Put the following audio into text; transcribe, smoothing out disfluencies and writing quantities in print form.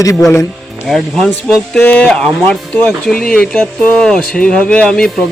যদি বলেন। অ্যাডভান্স বলতে আমার তো অ্যাকচুয়ালি এটা তো সেইভাবে আমি।